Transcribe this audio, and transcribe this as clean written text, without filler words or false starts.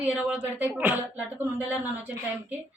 ఏరో వాళ్ళు పెడితే ఇప్పుడు వాళ్ళు లట్టుకుని ఉండలేరు నన్ను వచ్చిన టైంకి.